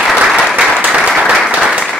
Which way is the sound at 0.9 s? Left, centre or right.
Centre.